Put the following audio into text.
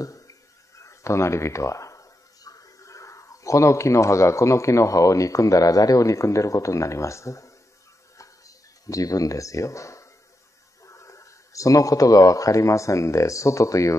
隣人は。この木の葉がこの木の葉を憎んだら誰を憎んでることになります？自分ですよ。そのことがわかりませんで、外という